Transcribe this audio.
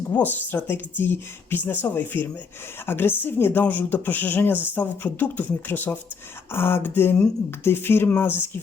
Głos w strategii biznesowej firmy. Agresywnie dążył do poszerzenia zestawu produktów Microsoft, a gdy firma zyskiwała